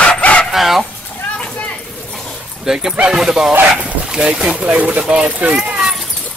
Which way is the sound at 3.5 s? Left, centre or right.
Right.